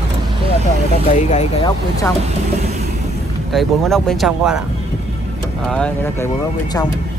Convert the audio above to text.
Đây là thợ người ta cấy cái ốc bên trong, cấy bốn con ốc bên trong các bạn ạ. Đấy, người ta cấy bốn ốc bên trong.